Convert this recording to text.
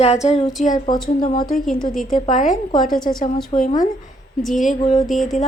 যা যা রুচি আর পছন্দ মতোই কিন্তু দিতে পারেন। কোয়াটার চা চামচ পরিমাণ জিরে গুঁড়ো দিয়ে দিলাম।